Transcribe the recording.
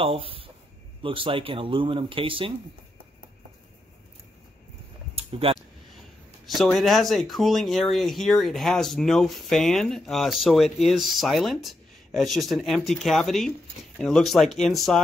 Looks like an aluminum casing. We've got, so it has a cooling area here. It has no fan, so it is silent. It's just an empty cavity, and it looks like inside.